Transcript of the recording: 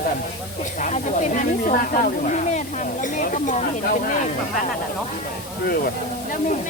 อาจจะเป็นอานิสงส์ของบุญที่แม่ทำแล้วแม่ก็มองเห็นเป็นเลข ประมาณนั้นอะเนาะ คือว่ะ แล้วแม่